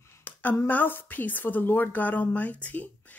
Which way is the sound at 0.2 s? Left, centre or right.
Left.